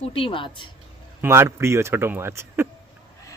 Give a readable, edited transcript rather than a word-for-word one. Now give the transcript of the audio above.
পুঁটি মাছ, মার প্রিয় ছোট মাছ।